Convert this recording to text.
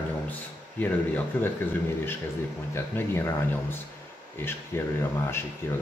Rányomsz, kijelöli a következő mérés kezdőpontját, megint rányomsz, és kijelöli a másik, kijelöli.